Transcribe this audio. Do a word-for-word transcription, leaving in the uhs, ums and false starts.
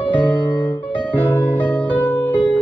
(no speech)